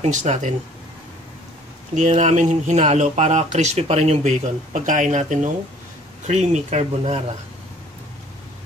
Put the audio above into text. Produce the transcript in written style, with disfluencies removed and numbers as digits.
Toppings natin. Hindi na namin hinalo para crispy pa rin yung bacon. Pagkain natin ng creamy carbonara.